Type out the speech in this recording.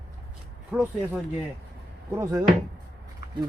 플러스에서 이제 끌어서요.